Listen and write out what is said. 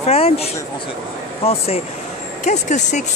French? Français, français. Français. Qu'est-ce que c'est que